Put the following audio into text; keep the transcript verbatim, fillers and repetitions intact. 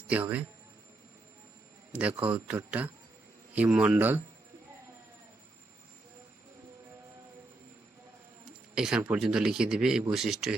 হবে। দেখো উত্তরটা হিমমণ্ডল, এখান পর্যন্ত লিখে দিবে এই বৈশিষ্ট্য।